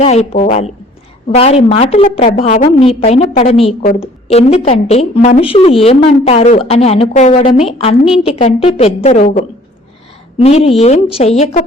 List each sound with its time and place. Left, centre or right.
0.0 s a woman's voice: left